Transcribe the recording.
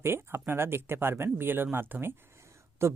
আপনারা দেখতে পারবেন বিএলওর মাধ্যমে। তো।